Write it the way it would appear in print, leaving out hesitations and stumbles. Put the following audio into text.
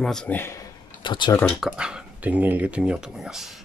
まずね、立ち上がるか、電源入れてみようと思います。